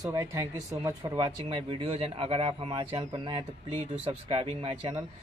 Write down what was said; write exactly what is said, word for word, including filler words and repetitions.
So guys, thank you so much for watching my videos and अगर आप हमारे channel पर नए हैं तो please do subscribing my channel.